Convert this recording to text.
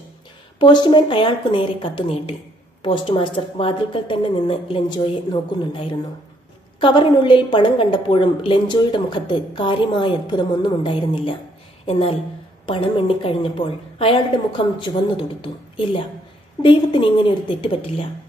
Postman അയാൾക്കു നേരെ കത്തുനീട്ടി. Post master വാതിൽക്കൽ തന്നെ നിന്ന് ലെഞ്ചോയെ നോക്കുന്നുണ്ടായിരുന്നു. കവറിനുള്ളിൽ പണം കണ്ടപ്പോഴും ലെഞ്ചോയുടെ മുഖത്ത് കാര്യമായ അത്ഭുതമൊന്നുമുണ്ടായിരുന്നില്ല. എന്നാൽ പണം എണ്ണിക്കഴിഞ്ഞപ്പോൾ അയാളുടെ മുഖം ചുവന്നു തൊടുത്തു. ഇല്ല, ദൈവത്തിന് ഇങ്ങനെയൊരു തെറ്റ് പറ്റില്ല.